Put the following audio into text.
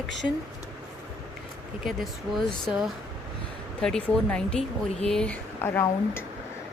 ठीक है, this was 3490 और ये अराउंड।